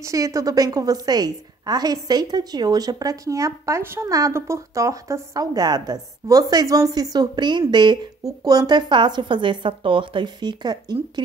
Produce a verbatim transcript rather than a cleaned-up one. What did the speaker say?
Tudo bem com vocês? A receita de hoje é para quem é apaixonado por tortas salgadas. Vocês vão se surpreender o quanto é fácil fazer essa torta e fica incrível.